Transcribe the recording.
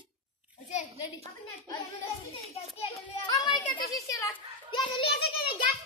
আমার কাছে।